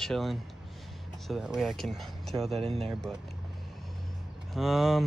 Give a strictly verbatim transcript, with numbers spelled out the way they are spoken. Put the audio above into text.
Chilling, so that way I can throw that in there. But um.